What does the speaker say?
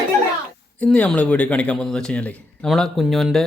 ഇന്ന് നമ്മൾ വീഡിയോ കാണിക്കാൻ പോകുന്നത് വെച്ച് കഴിഞ്ഞാൽ നമ്മളെ കുഞ്ഞോന്റെ.